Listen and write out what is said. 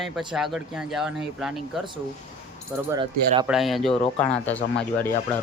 પછી આગળ ક્યાં જવાના એ પ્લાનિંગ કરશું, બરોબર. અત્યારે આપણે અહીંયા જો રોકાણા હતા સમાજવાડી આપણા.